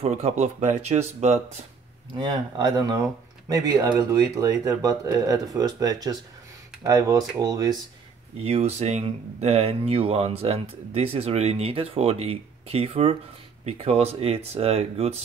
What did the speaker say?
For a couple of batches, but yeah, I don't know, maybe I will do it later, but at the first batches I was always using the new ones, and this is really needed for the kefir because it's a good